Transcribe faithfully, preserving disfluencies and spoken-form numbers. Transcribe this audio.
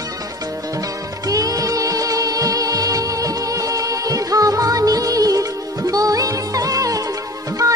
ধমনীত বৈছে।